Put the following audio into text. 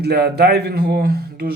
Для дайвінгу дуже.